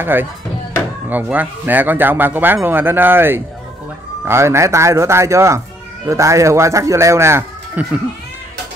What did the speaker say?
Rồi ngon quá. Nè con chào ông bà cô bác luôn rồi Đinh ơi. Rồi nãy tay rửa tay chưa? Rửa tay qua sắc dưa leo nè.